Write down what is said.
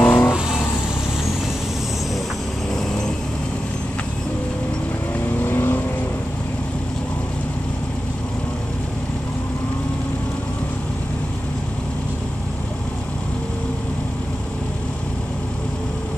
(no speech)